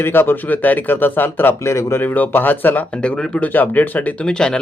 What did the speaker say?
सेविका परीक्षेची तयारी करत असाल तर आपले रेग्युलर व्हिडिओ पाहत चला आणि रेग्युलर व्हिडिओच्या अपडेटसाठी तुम्ही चॅनल.